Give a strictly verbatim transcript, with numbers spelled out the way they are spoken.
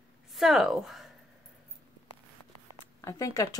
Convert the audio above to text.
So, I think I told